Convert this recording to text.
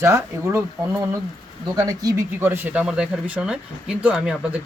যা এগুলো অন্য অন্য দোকানে কি বিক্রি করে সেটা আমার দেখার বিষয় নয়, কিন্তু আমি আপনাদের।